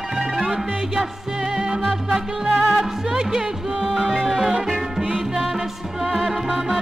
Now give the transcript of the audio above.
Ούτε για σένα θα κλάψω κι εγώ, ήτανε σφάλμα.